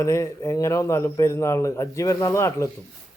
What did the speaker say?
എങ്ങനെ വന്നാലും പെരുന്നാളിന്, ഹജ്ജ് പെരുന്നാൾ നാട്ടിലെത്തും.